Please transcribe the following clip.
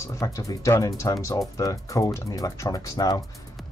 Effectively done in terms of the code and the electronics now.